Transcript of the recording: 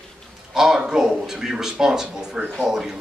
Our goal to be responsible for equality.